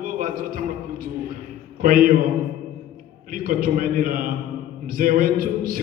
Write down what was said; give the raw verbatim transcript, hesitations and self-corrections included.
Bo bazotangura kuzuka. Kwa hiyo liko tumaini la mzee wetu.